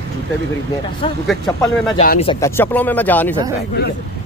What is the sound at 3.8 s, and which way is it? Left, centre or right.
Speech, left.